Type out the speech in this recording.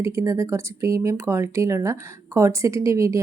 ഇരിക്കുന്നത് കുറച്ച് premium ക്വാളിറ്റിയിലുള്ള coat സെറ്റിന്റെ വീഡിയോ.